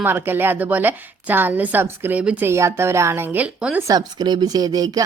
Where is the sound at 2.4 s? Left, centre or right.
Right.